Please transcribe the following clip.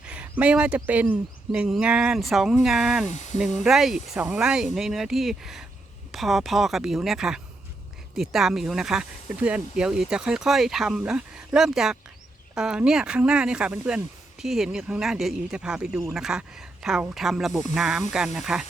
ไม่ว่าจะเป็น1งาน2งาน1ไร่2ไร่ในเนื้อที่ พอๆกับอิ๋วเนี่ยค่ะ ติดตามอิ๋วนะคะเพื่อนๆเดี๋ยวอิ๋วจะค่อยๆทำนะเริ่มจาก เนี่ยข้างหน้านี่ค่ะเพื่อนๆที่เห็นอยู่ข้างหน้าเดี๋ยวอิ๋วจะพาไปดูนะคะเราทำระบบน้ำกันนะคะ